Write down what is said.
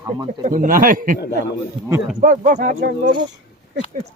नाही. बघ बघ, हात लावून बघू.